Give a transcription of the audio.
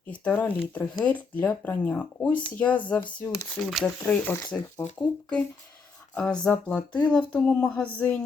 1,5 літри гель для прання. Ось я за три оцих покупки заплатила в тому магазині.